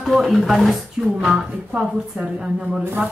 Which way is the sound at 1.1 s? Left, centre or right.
Centre.